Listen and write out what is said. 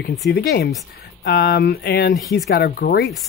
You can see the games. And he's got a great